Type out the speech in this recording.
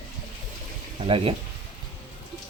అలాగే.